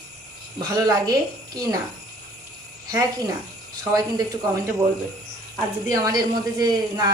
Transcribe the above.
ভালো লাগে কি না, হ্যাঁ কি না, সবাই কিন্তু একটু কমেন্টে বলবে। আর যদি আমার এর মধ্যে যে না।